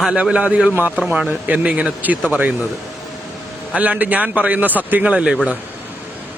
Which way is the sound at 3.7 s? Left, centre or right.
Centre.